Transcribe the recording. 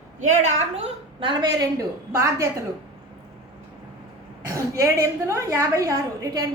7 6 42 బాధ్యతలు, 7 8 56 రిటైర్మెంట్.